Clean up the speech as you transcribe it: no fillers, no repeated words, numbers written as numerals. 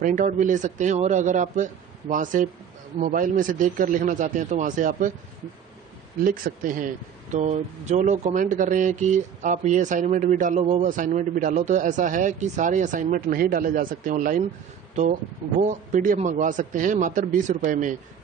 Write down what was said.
Print out भी ले सकते हैं, और अगर आप वहाँ से मोबाइल में से देख कर लिखना चाहते हैं तो वहाँ से आप लिख सकते हैं। तो जो लोग कमेंट कर रहे हैं कि आप ये असाइनमेंट भी डालो, वो असाइनमेंट भी डालो, तो ऐसा है कि सारे असाइनमेंट नहीं डाले जा सकते ऑनलाइन, तो वो PDF मंगवा सकते हैं मात्र 20 रुपये में।